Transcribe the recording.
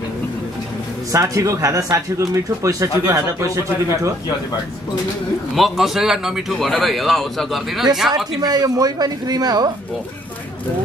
60को खाँदा 60को मिठो, 65को खाँदा 65को मिठो। म कसैलाई नमिठो भनेर हेला होचा गर्दिनँ। यो 60मा यो मोही पनि फ्रीमा हो। हो।